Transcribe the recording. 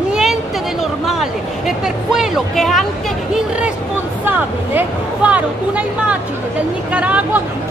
Niente di normale, è per quello che è anche irresponsabile fare una immagine del Nicaragua.